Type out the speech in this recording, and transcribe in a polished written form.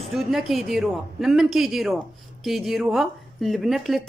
جدودنا كيديروها. لمن كيديروها؟ كيديروها البنات اللي.